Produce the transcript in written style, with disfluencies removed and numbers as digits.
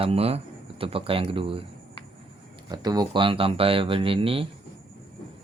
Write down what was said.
Pertama, lepas tu pakai yang kedua. Lepas tu korang sampai benda ni.